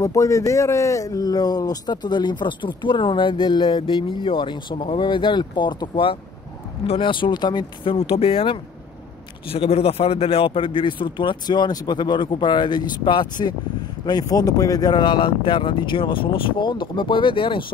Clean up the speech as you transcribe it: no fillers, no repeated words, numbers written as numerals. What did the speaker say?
Come puoi vedere lo stato dell'infrastruttura non è dei migliori, insomma, come puoi vedere il porto qua non è assolutamente tenuto bene, ci sarebbero da fare delle opere di ristrutturazione, si potrebbero recuperare degli spazi. Là in fondo puoi vedere la lanterna di Genova sullo sfondo. Come puoi vedere, insomma,